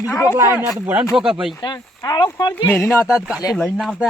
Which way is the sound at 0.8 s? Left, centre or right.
Right.